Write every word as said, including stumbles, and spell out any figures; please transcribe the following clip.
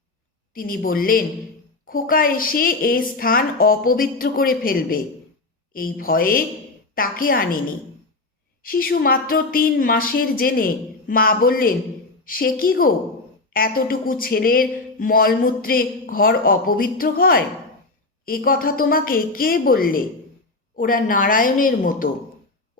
তিনি বললেন, খোকা এসে এ স্থান অপবিত্র করে ফেলবে, এই ভয়ে তাকে আনিনি। শিশু মাত্র তিন মাসের জেনে মা বললেন, সে কি গো, এতটুকু ছেলের মলমূত্রে ঘর অপবিত্র হয়? এ কথা তোমাকে কে বললে? ওরা নারায়ণের মতো।